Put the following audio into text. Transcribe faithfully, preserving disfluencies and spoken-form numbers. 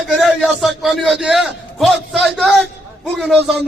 Grev yasaklanıyor diye korksaydık bugün Ozan.